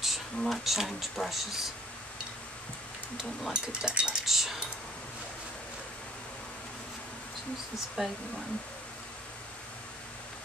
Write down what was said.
I might change brushes. I don't like it that much. Choose this baby one.